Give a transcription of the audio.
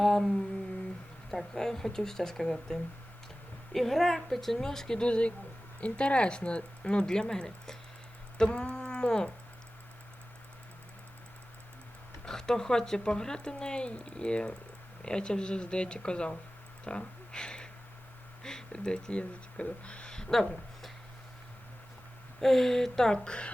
Так, я хотів ще сказати. Ігра печенюшки дуже інтересна, ну, для мене. Тому хто хоче пограти в неї, я це вже, здається, казав. Так? Здається, я вже це казав. Добре. Так.